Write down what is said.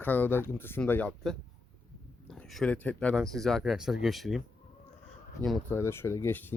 Kanada yumurtasını da yaptı. Şöyle tekrardan size arkadaşlar göstereyim. Yumurtaları da şöyle geçtiğini.